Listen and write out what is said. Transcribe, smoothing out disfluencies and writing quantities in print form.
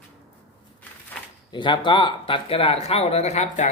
นี่ครับก็ตัดกระดาษเข้าแล้วนะครับจาก